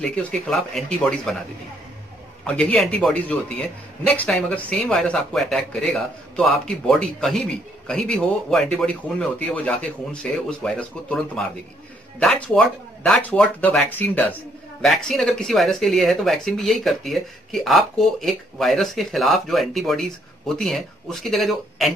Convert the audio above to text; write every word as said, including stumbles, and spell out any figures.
लेके उसके खिलाफ एंटीबॉडीज बना देती है। और यही एंटीबॉडीज जो होती हैं, नेक्स्ट टाइम अगर सेम वायरस आपको अटैक करेगा तो आपकी बॉडी कहीं भी कहीं भी हो, वो एंटीबॉडी खून में होती है, वो जाके खून से उस वायरस को तुरंत मार देगी। That's what that's what the vaccine does. Vaccine अगर किसी वायरस के लिए है तो वैक्सीन भी यही करती है कि आपको एक वायरस के खिलाफ जो एंटीबॉडीज होती हैं उसकी जगह जो।